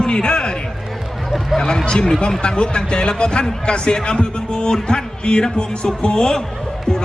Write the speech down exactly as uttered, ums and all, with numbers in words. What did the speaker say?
นี่เด้อนี่ กำลังชิมด้วยความตั้งอกตั้งใจแล้วก็ท่านเกษตรอำเภอบึงบูรท่านวีรพงศ์สุขโข ผู้